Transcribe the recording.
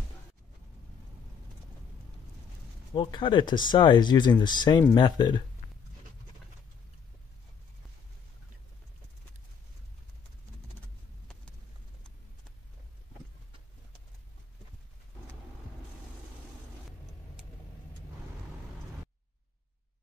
We'll cut it to size using the same method.